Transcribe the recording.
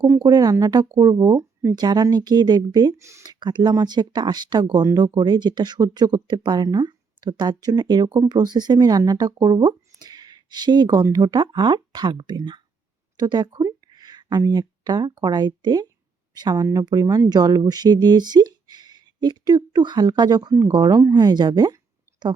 করে রান্নাটা করব, যারা নাকি দেখবে কাতলা মাছে একটা আষ্টা গন্ধ করে, যেটা সহ্য করতে পারে না, তো তার জন্য এরকম প্রসেসে আমি রান্নাটা করব, সেই গন্ধটা আর থাকবে না। তো দেখুন, আমি একটা কড়াইতে সামান্য পরিমাণ জল বসিয়ে দিয়েছি। একটু একটু হালকা যখন গরম হয়ে যাবে।